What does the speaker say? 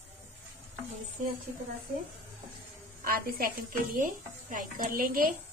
और इसे अच्छी तरह से आधे सेकंड के लिए फ्राई कर लेंगे।